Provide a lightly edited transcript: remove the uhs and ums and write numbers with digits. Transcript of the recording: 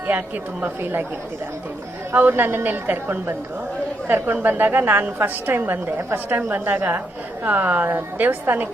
ಯಾಕೆ ತುಂಬ ಫೀಲ್ ಆಗಿರ್ತೀರ ಅಂತೇಳಿ. ಅವ್ರು ನನ್ನನ್ನು ಇಲ್ಲಿ ಕರ್ಕೊಂಡು ಬಂದರು. ಕರ್ಕೊಂಡು ಬಂದಾಗ ನಾನು ಫಸ್ಟ್ ಟೈಮ್ ಬಂದೆ. ಫಸ್ಟ್ ಟೈಮ್ ಬಂದಾಗ ದೇವಸ್ಥಾನಕ್ಕೆ.